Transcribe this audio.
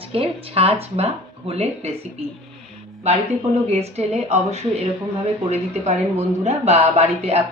আজকের ছাঁচ বা ঘোলের রেসিপি। বাড়িতে কোনো গেস্ট এলে অবশ্যই এরকমভাবে করে দিতে পারেন বন্ধুরা, বা বাড়িতে।